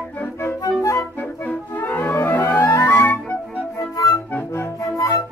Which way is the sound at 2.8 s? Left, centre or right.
Left.